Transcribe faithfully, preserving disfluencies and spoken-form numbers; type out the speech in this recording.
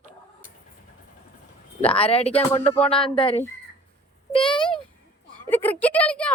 ആരടിക്കാൻ കൊണ്ടുപോണ എന്തായാലും. ഇത് ക്രിക്കറ്റ് കളിക്കാൻ.